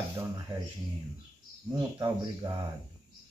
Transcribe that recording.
Dona Regina. Muito obrigado.